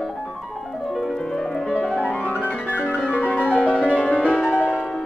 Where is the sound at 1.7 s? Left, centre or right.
Left.